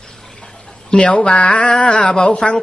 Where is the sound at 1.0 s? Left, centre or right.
Left.